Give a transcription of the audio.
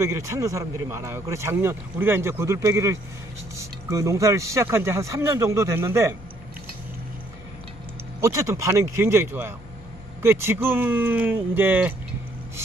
고들빼기를 찾는 사람들이 많아요. 그래서 작년 우리가 이제 고들빼기를 그 농사를 시작한 지 한 3년 정도 됐는데 어쨌든 반응이 굉장히 좋아요. 그 지금 이제.